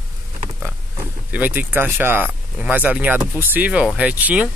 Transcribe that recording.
Tá? Você vai ter que encaixar o mais alinhado possível, ó, retinho.